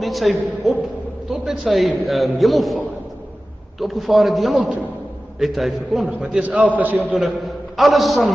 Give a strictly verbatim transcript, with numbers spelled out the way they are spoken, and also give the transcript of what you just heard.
Met sy op tot met sy um, hemelvaart, toe opgevaar het hemel toe, het hy verkondig. Matteus elf vers sewe-en-twintig, alles is aan.